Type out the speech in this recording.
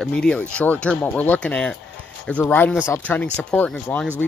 Immediately short term, what we're looking at is we're riding this uptrending support, and as long as we